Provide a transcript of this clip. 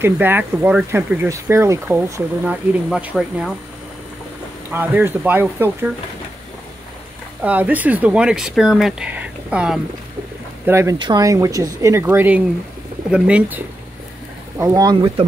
Looking back, the water temperature is fairly cold, so they're not eating much right now. There's the biofilter. This is the one experiment that I've been trying, which is integrating the mint along with the